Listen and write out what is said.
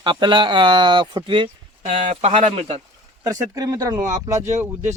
आपल्याला फुटवे पाहायला मिळतात. तर शेतकरी मित्रांनो, आपला जे उद्देश.